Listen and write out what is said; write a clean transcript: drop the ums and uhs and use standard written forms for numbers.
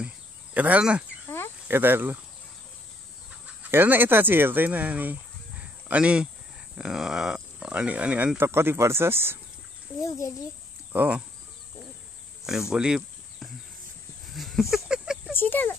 यता हेर न, यता हेर ल, हेर न, यता चाहिँ हेर्दैन। अनि अनि अनि अनि अनि त कति पढ्छस्? हो, अनि भोलि।